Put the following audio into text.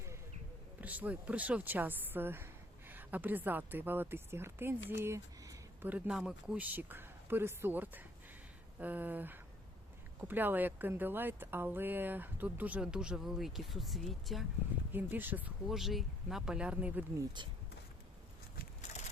Прийшов час обрізати волотисті гортензії. Перед нами кущик пересорт. Купляла як Кенделайт, але тут дуже-дуже великі суцвіття. Він більше схожий на полярний ведмідь.